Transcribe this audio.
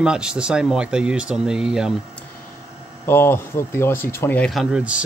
Much the same mic they used on the oh look, the IC2800s.